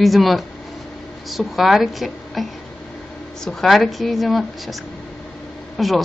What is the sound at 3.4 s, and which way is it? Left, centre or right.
A woman's voice, centre.